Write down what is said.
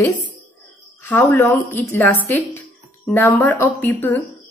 How long it lasted, number of people.